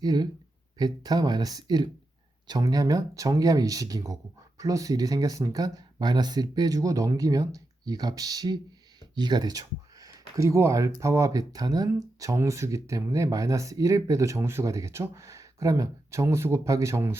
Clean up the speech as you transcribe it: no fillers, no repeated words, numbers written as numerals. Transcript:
1, 베타 마이너스 1 정리하면 전개하면 이 식인 거고 플러스 1이 생겼으니까 마이너스 1 빼주고 넘기면 이 값이 2가 되죠. 그리고 알파와 베타는 정수기 때문에 마이너스 1을 빼도 정수가 되겠죠. 그러면 정수 곱하기 정수.